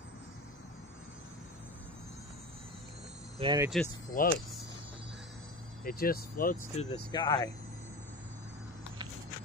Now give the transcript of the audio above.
And it just floats. It just floats through the sky.